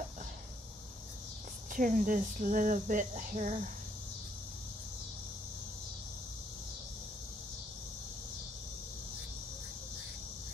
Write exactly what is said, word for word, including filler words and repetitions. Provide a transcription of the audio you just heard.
Let's turn this little bit here.